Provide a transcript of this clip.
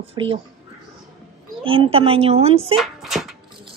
Frío. En tamaño 11.